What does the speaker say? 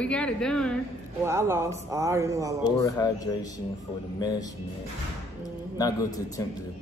We got it done. Well, I lost. I already knew I lost. Oral hydration for the management. Not good to attempt to.